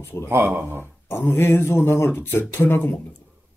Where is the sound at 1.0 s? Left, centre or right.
Left.